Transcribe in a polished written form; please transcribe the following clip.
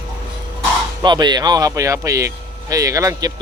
รอบพระเอกเฮาครับไปครับพระเอกกำลังเก็บ